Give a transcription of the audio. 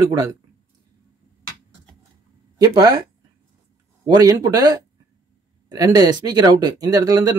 எடுக்கக்கூடாது. இப்போ ஒரு input, 2 speaker out. இந்த இடத்துலேருந்து.